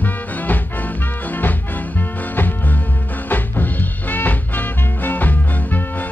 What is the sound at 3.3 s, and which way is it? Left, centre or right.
Swing music, left.